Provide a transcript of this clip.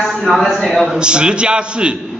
4，然后再乘以2。 10加4。